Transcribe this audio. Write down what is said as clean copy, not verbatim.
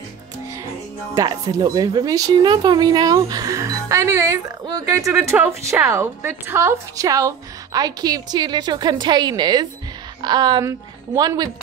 That's a little bit of information up on me now. Anyways, we'll go to the 12th shelf. The 12th shelf, I keep two little containers. One with